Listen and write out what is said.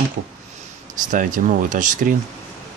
Ставите новый тачскрин.